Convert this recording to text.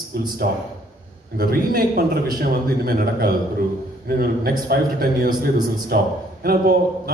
Will stop. இந்த remake பண்ற விஷயம் வந்து இனிமேல் நடக்காது. ஒரு next 5 to 10 இயர்ஸ்லேயே this will stop. ஏன்னா இப்போ.